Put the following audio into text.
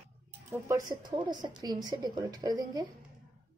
ऊपर से थोड़ा सा क्रीम से डेकोरेट कर देंगे।